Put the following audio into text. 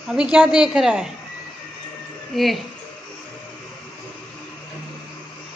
अभी क्या देख रहा है ये?